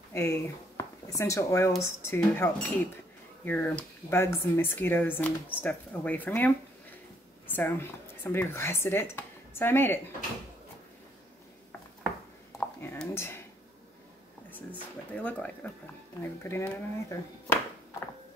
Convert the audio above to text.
A essential oils to help keep your bugs and mosquitoes and stuff away from you. So somebody requested it, so I made it. And this is what they look like. Oh, I'm not even putting it underneath there.